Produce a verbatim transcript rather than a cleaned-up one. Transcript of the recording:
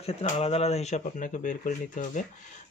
ক্ষেত্রে আলাদা আলাদা হিসাব আপনাকে বের করে নিতে হবে।